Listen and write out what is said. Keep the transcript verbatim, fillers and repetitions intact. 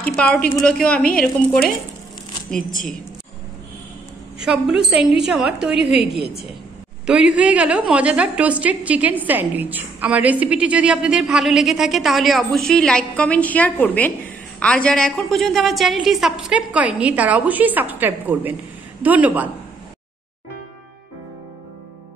বাকি পাউরুটিগুলোকেও আমি এরকম করে নিচ্ছি। সবগুলো স্যান্ডউইচ আমার তৈরি হয়ে গিয়েছে। তৈরি হয়ে গেল মজাদার toasted chicken sandwich. আমার রেসিপিটি যদি আপনাদের ভালো লেগে থাকে তাহলে অবশ্যই like, comment, share করবেন। আর যারা এখন পর্যন্ত আমার চ্যানেলটি সাবস্ক্রাইব করেননি তারা অবশ্যই সাবস্ক্রাইব করবেন। ধন্যবাদ।